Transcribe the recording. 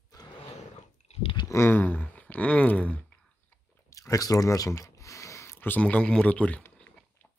Extraordinar sunt. Și o să mâncăm cu murături.